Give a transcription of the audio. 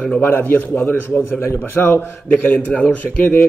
Renovar a 10 jugadores u 11 del año pasado, de que el entrenador se quede.